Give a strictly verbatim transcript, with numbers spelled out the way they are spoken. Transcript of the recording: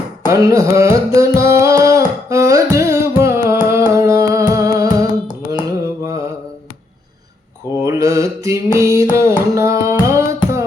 અનહદના અજવાળા મનવા, ખોલ તિમિરના.